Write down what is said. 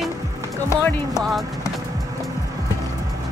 Good morning, vlog.